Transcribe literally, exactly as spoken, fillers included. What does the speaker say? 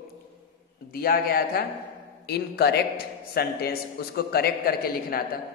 दिया गया था इनकरेक्ट सेंटेंस, उसको करेक्ट करके लिखना था।